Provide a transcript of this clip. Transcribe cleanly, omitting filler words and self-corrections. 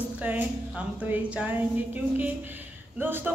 रहें, हम तो यही चाहेंगे, क्योंकि दोस्तों।